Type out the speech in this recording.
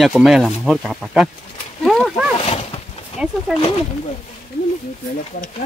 A comer la mejor para acá. Eso se mira.